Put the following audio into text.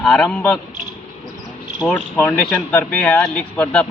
आरंभ स्पोर्ट्स फाउंडेशनतर्फे ह्या लीग स्पर्धा.